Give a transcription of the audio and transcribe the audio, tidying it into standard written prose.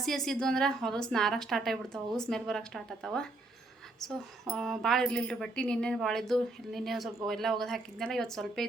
ಹಸಿ ಹಸಿದ್ದು ಅಂದ್ರೆ ಹೊಲಸು ನಾರಕ್ಕೆ ಸ್ಟಾರ್ಟ್ ಆಗಿಬಿಡ್ತಾವೆ, ಅವು ಸ್ಮೆಲ್ ಬರೋಕೆ ಸ್ಟಾರ್ಟ್ ಆಗ್ತಾವೆ. ಸೊ ಭಾಳ ಇರಲಿಲ್ಲ ರೀ ಬಟ್ಟೆ, ನಿನ್ನೆ ಭಾಳ ಇದ್ದು. ನಿನ್ನೆ ಸ್ವಲ್ಪ ಎಲ್ಲ ಒಗೆದು ಹಾಕಿದ್ನಲ್ಲ, ಇವತ್ತು ಸ್ವಲ್ಪ.